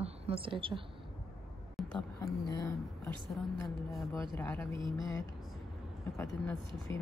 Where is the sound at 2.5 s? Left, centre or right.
Centre.